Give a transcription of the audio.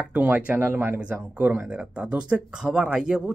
To my channel, my name is Ankur Mehndiratta. दोस्तों खबर आई है वो।